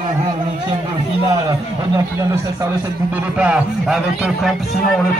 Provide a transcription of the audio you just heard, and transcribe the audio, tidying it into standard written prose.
Huitième de finale, et bien qui vient de s'extraire de cette butte de départ avec Camp Simon, le